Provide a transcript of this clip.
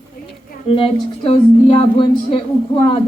Lecz kto z diabłem się układa,